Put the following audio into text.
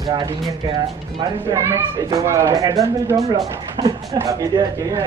Gak dingin kayak kemarin tuh yang Max. Itu mah. Udah edan tuh jomblo. Tapi dia ceweknya.